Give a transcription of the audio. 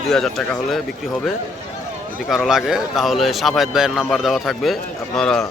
2000 টাকা হলে বিক্রি হবে। যদি কারো লাগে তাহলে সাফায়েত ভাইয়ের নাম্বার দেওয়া থাকবে, আপনারা।